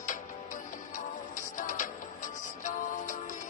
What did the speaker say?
When most of the story.